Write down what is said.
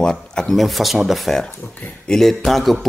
Waat ak même façon de faire. Il est temps que.